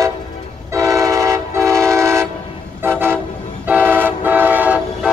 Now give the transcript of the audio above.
(no speech)